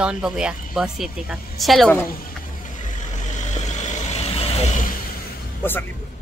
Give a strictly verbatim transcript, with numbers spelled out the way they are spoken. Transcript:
जाऊन बघूया बस येते का. चलो. बस आली.